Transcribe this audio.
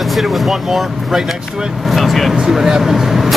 Let's hit it with one more right next to it. Sounds good. See what happens.